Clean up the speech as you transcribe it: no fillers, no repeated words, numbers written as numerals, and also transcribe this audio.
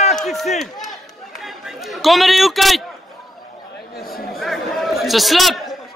Ek sien. Kom uit die hoek uit. Se slip.